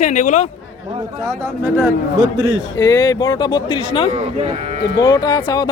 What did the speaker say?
এগুলো? চা দাম 32। এই বড়টা 32 না? এই বড়টা চাওয়া।